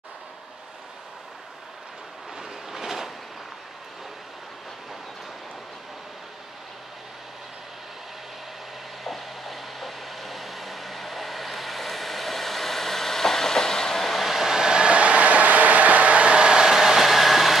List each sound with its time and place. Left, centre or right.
2.3 s train: centre
9.0 s train: centre
14.0 s train: centre
14.3 s train: centre
15.0 s vehicle: right
16.7 s train: centre